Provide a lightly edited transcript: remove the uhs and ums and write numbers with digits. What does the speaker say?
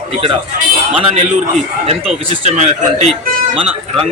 ఇక్కడ మన నెల్లూరుకి ఎంతో విశిష్టమైనటువంటి మన.